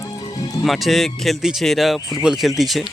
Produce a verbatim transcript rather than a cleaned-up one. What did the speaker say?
মাঠে খেলতিছে এরা, ফুটবল খেলতিছে।